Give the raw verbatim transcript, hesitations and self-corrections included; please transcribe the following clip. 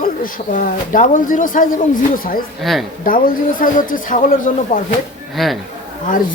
Double zero size এবং zero size. হ্যাঁ। Double zero size হচ্ছে ছাগলের জন্য পারফেক্ট। হ্যাঁ। আর।